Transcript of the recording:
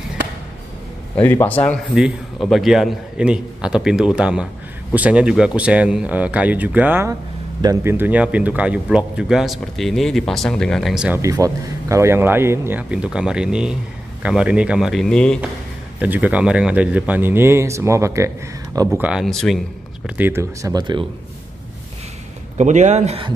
Nanti dipasang di bagian ini atau pintu utama. Kusennya juga kusen kayu juga, dan pintunya pintu kayu blok juga seperti ini, dipasang dengan engsel pivot. Kalau yang lain ya, pintu kamar ini, kamar ini, kamar ini, dan juga kamar yang ada di depan ini semua pakai bukaan swing seperti itu, sahabat WU. Kemudian